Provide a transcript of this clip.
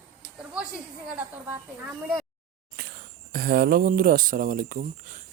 তোর বসে দিছে গাড়া তোর বাপে। হ্যালো বন্ধুরা, আসসালামু আলাইকুম।